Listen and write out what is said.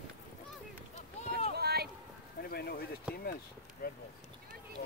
Watch wide. Anybody know who this team is? Red Bulls.